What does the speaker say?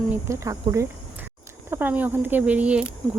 নিতে ঠাকুরের। তারপর আমি ওখান থেকে বেরিয়ে।